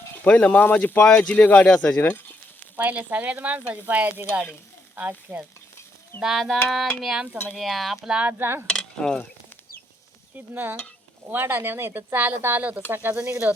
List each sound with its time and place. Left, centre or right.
0.3 s speech: centre
2.7 s speech: right
6.1 s speech: centre
8.3 s speech: right
8.6 s a sound: centre
10.3 s speech: right